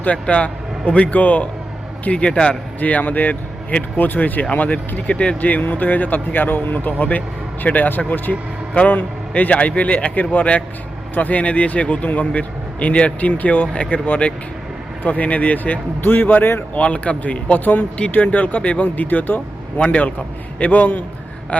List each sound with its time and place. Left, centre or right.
0.0 s a man's voice: left
2.0 s a man's voice: left
2.8 s speech: left
5.0 s a man's voice: left
5.4 s a man's voice: left
16.7 s a man's voice: left
21.5 s a sound: left